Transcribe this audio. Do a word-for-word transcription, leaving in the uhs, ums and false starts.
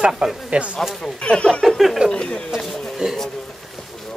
Apfel, yes. Apfel.